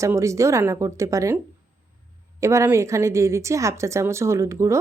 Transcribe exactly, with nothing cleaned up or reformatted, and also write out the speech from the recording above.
মরিচ দিয়েও রান্না করতে পারেন। এবার আমি এখানে দিয়ে দিচ্ছি হাফ চা চামচ হলুদ গুঁড়ো।